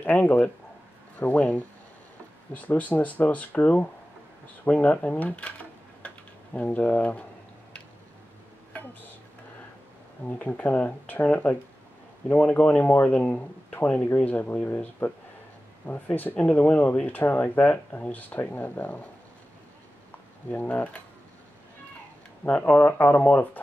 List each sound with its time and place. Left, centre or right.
0.0 s speech: left
8.7 s a sound: left
10.2 s speech: left
15.9 s speech: left
20.4 s speech: left
22.4 s speech: left